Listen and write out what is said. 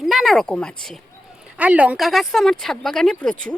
নানা রকম আছে। আর লঙ্কা গাছ তো আমার ছাদ বাগানে প্রচুর।